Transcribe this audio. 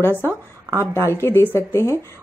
सा आप डाल के दे सकते हैं।